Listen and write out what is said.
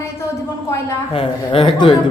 তো জীবন কয়লা। হ্যাঁ হ্যাঁ, একদম একদম।